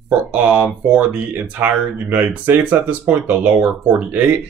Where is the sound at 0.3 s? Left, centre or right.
Centre.